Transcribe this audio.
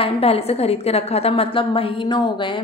Time पहले से खरीद के रखा था, मतलब महीनों हो गए हैं।